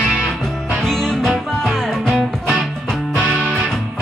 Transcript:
Give me five.